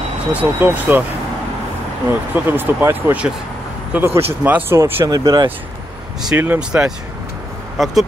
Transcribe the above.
Смысл в том, что кто-то выступать хочет, кто-то хочет массу вообще набирать, сильным стать, а кто-то